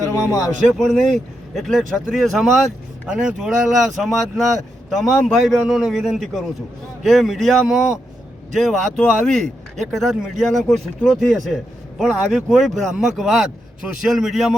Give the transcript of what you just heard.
કરવામાં આવશે પણ નહીં. એટલે ક્ષત્રિય સમાજ અને જોડાયેલા સમાજના તમામ ભાઈ બહેનોને વિનંતી કરું છું કે મીડિયામાં જે વાતો આવી એ કદાચ મીડિયાના કોઈ સૂત્રોથી હશે, પણ આવી કોઈ ભ્રામક વાત સોશિયલ મીડિયામાં.